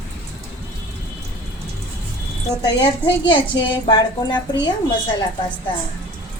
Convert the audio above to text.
તો તૈયાર થઈ ગયા છે બાળકોના પ્રિય મસાલા પાસ્તા.